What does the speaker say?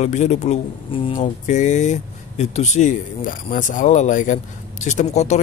Bisa 20, oke, itu sih nggak masalah lah ya kan. Sistem kotor.